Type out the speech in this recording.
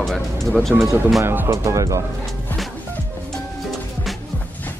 Zobaczymy, co tu mają sportowego.